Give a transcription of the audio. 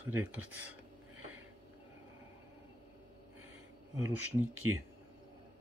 Records. Рушники.